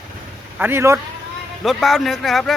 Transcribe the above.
อันนี้รถบ้าวนึกนะครับเด้อ